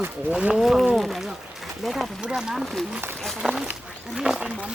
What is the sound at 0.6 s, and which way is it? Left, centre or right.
Speech, centre.